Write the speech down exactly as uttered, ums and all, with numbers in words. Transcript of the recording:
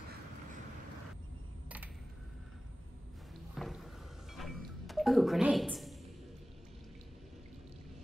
Ooh, grenades.